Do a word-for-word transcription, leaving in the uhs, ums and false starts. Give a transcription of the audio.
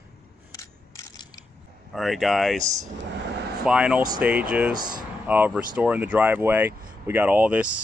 All right, guys, final stages of restoring the driveway. We got all this.